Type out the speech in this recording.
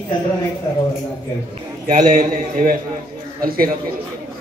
Chandranaik sir ಅವರನ್ನ ಕೇಳ್ತೀನಿ. ಶಾಲೆಯಲ್ಲಿ ಸೇವೆ ಸಲ್ಲಿಸಿರೋದು.